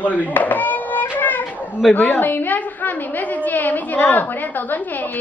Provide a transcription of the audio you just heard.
我那个鱼。妹妹啊。妹妹去喊妹妹去接，没接到，过来倒转去。